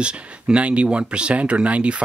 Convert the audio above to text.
91% or 95%.